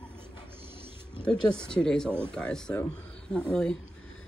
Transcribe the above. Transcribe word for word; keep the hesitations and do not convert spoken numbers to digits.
They're just two days old, guys, so not really.